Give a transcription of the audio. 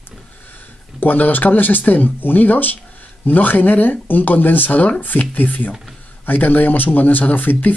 Cuando los cables estén unidos, no genere un condensador ficticio. Ahí tendríamos un condensador ficticio.